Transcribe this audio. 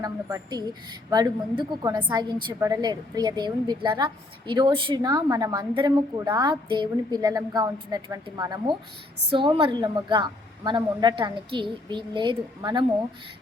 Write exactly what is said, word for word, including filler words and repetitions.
బట్టి వాడు ముందుకు కొనసాగించబడలేడు. ప్రియ దేవుని బిడ్డలారా, ఈ రోజున మనమందరము కూడా దేవుని పిల్లలంగా ఉంటున్నటువంటి మనము సోమరులముగా మనం ఉండటానికి వీల్లేదు. మనము.